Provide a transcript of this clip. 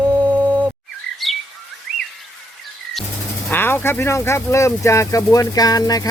ม เอาครับพี่น้องครับ เริ่มจากกระบวนการนะคร